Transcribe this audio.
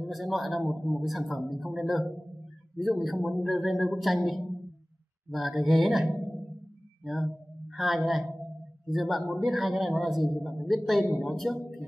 Chúng ta sẽ loại ra một cái sản phẩm mình không render. Ví dụ mình không muốn render bức tranh đi và cái ghế này nhá, hai cái này. Thì giờ bạn muốn biết hai cái này nó là gì thì bạn phải biết tên của nó trước. Thì